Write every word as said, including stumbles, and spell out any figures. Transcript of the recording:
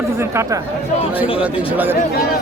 কাটা? এগুলো তিনশো টাকা।